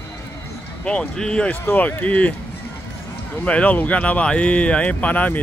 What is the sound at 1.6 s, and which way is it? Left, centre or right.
Speech, left.